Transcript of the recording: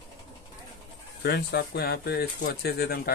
Friends, आपको यहाँ पे इसको अच्छे से एकदम।